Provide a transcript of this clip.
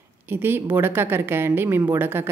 ఇది బోడకాకరకాయ అండి. మేము బోడకాకర.